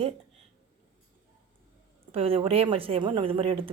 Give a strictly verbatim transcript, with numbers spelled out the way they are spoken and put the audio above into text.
இப்போ இது ஒரே மாதிரி செய்யும்போது நம்ம இது மாதிரி எடுத்து.